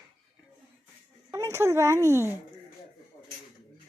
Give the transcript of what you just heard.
আমি খুলবো আমি।